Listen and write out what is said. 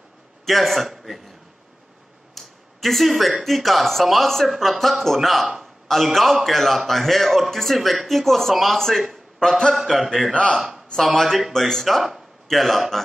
कह सकते हैं। किसी व्यक्ति का समाज से पृथक होना अलगाव कहलाता है और किसी व्यक्ति को समाज से पृथक कर देना सामाजिक बहिष्कार कहलाता है।